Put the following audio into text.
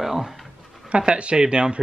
Well, got that shaved down pretty